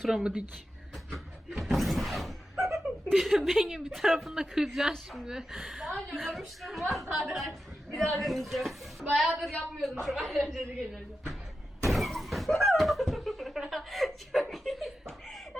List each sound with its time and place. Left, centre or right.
0.1 s speech: centre
1.1 s slam: centre
2.7 s chuckle: centre
3.7 s a woman's voice: centre
5.8 s a woman's voice: centre
11.9 s a sound: centre